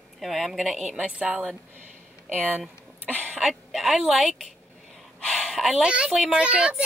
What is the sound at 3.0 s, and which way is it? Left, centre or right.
Cough, left.